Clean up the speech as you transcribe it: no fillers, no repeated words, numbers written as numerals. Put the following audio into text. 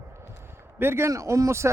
Bir gün Ummu.